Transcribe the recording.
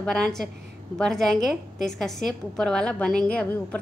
Branch बढ़ जाएंगे तो इसका शेप ऊपर वाला बनेंगे। अभी ऊपर।